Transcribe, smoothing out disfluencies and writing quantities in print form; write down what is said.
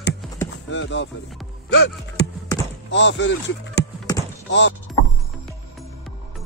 Evet, aferin. Dön. Aferin. Çık.